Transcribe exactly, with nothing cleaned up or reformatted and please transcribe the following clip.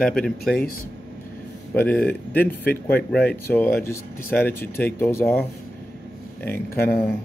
Snap it in place, but it didn't fit quite right, so I just decided to take those off and kinda.